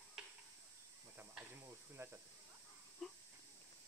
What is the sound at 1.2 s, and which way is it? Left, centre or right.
Cricket, right.